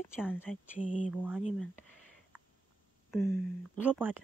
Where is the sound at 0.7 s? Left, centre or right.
Left.